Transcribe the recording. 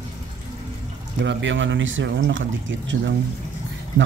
Grabe ang ano ni sir, oh, nakadikit siya lang.